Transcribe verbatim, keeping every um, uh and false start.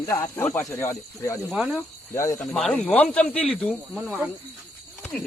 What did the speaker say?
હાથ ના ઉપાડશો, રહેવા દો, રહેવા દો. ઉભા ને. રહેવા દો તમે. મારું નોમ ચમતી લીધું. મન વાંગ.